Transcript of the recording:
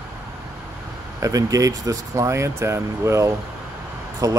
Have engaged this client and will collect.